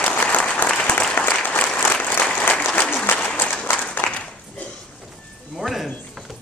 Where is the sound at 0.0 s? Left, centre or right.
Left.